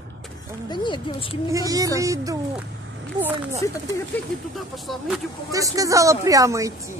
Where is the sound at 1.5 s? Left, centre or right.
Centre.